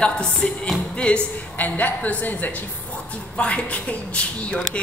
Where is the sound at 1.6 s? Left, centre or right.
Left.